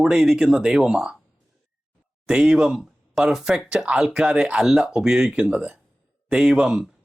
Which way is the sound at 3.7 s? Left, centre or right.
Centre.